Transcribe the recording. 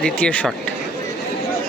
দ্বিতীয় শট।